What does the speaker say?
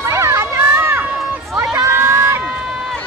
Mấy hẳn nha. Ôi trời.